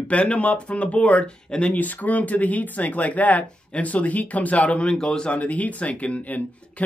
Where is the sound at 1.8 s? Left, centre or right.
Left.